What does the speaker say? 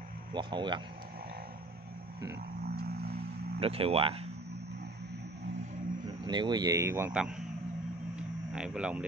hoặc hậu gầm. Rất hiệu quả. Nếu quý vị quan tâm, hãy vui lòng.